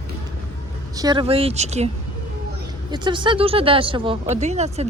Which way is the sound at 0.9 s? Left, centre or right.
Centre.